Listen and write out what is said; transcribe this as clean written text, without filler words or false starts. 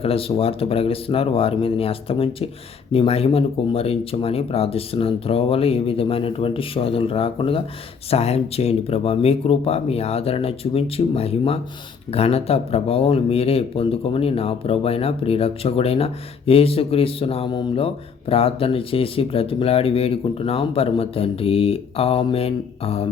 సువార్త ప్రకటిస్తున్నారు. వారి మీద నీ హస్తముంచి నీ మహిమను కుమ్మరించమని ప్రార్థిస్తున్నాను. త్రోవలు ఏ విధమైనటువంటి శోధనలు రాకుండా సహాయం చేయండి ప్రభా. మీ కృప, మీ ఆదరణ చూపించి మహిమ, ఘనత, ప్రభావం మీరే పొందుకోమని నా ప్రభు అయిన ప్రియరక్షకుడైన యేసుక్రీస్తు నామంలో ప్రార్థన చేసి బ్రతిమలాడి వేడుకుంటున్నాం పరమ తండ్రి. ఆమెన్.